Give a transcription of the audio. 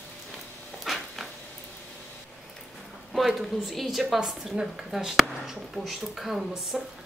Maydanozu iyice bastırın arkadaşlar. Çok boşluk kalmasın.